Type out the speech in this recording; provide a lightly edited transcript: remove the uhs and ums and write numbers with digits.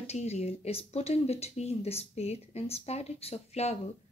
Material is put in between the spathe and spadix of flower